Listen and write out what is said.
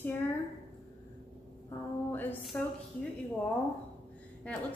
Here. Oh, it's so cute, you all. And it looks